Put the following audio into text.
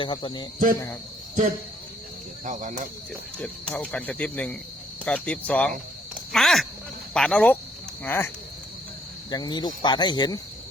ครับตอนนี้ 7 นะครับ 7 เท่ากันนะ 7-7เท่ากันกระติบหนึ่งกระติบสอง มา ปาดนรกมายังมีลูกปาดให้เห็น